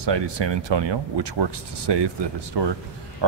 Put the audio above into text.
Society of San Antonio, which works to save the historic